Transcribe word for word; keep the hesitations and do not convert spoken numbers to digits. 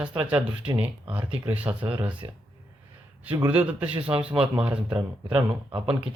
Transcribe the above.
शास्त्राच्या दृष्टीने आर्थिक यशाचं रहस्य. श्री गुरुदेव दत्त, श्री स्वामी समर्थ महाराज. मित्रांनो मित्रांनो आपण किती